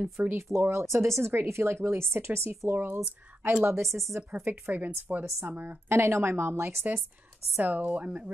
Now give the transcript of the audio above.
Fruity floral. So this is great if you like really citrusy florals. I love this. This is a perfect fragrance for the summer. And I know my mom likes this, so I'm